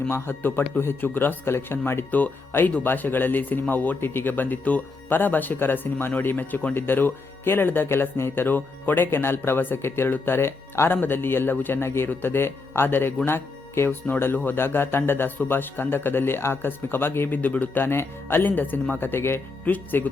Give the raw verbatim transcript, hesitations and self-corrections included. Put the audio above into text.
Cinema ಹತ್ತು ಪಟ್ಟು ಹೆಚ್ಚು ಗ್ರಾಸ್ ಕಲೆಕ್ಷನ್ ಮಾಡಿತ್ತು. ಐದು ಭಾಷೆಗಳಲ್ಲಿ ಸಿನಿಮಾ ಓಟಿಟಿಗೆ ಬಂದಿತ್ತು. ಪರಭಾಷಿಕರ ಸಿನಿಮಾ ನೋಡಿ ಮೆಚ್ಚಿಕೊಂಡಿದ್ದರು. ಕೇರಳದ ಕೆಲ ಸ್ನೇಹಿತರು ಕೊಡೈಕೆನಾಲ್ ಪ್ರವಾಸಕ್ಕೆ ತೆರಳುತ್ತಾರೆ. ಆರಂಭದಲ್ಲಿ ಎಲ್ಲವೂ ಚೆನ್ನಾಗೇ ಇರುತ್ತದೆ. ಆದರೆ ಗುಣಾ ಕೇವ್ಸ್ ನೋಡಲು ಹೋದಾಗ ತಂಡದ ಸುಭಾಷ್ ಕಂದಕದಲ್ಲಿ ಆಕಸ್ಮಿಕವಾಗಿ ಬಿದ್ದು ಬಿಡುತ್ತಾನೆ. ಅಲ್ಲಿಂದ ಸಿನಿಮಾ ಕತೆಗೆ ಟ್ವಿಸ್ಟ್ ಸಿಗುತ್ತದೆ.